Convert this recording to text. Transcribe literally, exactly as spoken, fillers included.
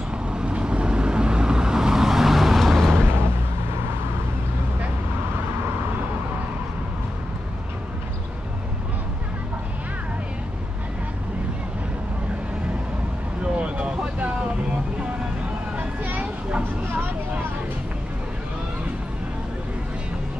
Joj, da.